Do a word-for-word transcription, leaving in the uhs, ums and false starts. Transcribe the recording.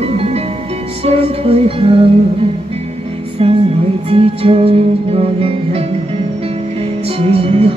相退後，心裏知足我用人全。